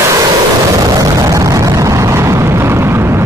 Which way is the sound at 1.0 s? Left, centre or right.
Right.